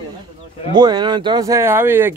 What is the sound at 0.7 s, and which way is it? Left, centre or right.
Speech, centre.